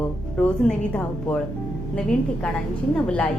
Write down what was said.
रोज नवी धावपळ, नवीन ठिकाणांची नवलाई.